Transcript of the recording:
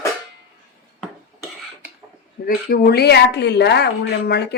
ಇದಕ್ಕೆ ಹುಳಿ ಹಾಕ್ಲಿಲ್ಲ, ಹುಳಿ ಮೊಳಕೆ.